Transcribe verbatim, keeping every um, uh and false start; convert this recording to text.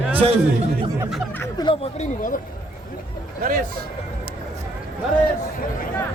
જય હિન્દ. પેલા પકડીને. નરેશ, નરેશ.